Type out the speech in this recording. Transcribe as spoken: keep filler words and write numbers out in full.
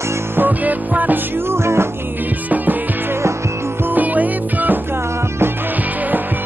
Forget what you have instigated. Move away from complicated.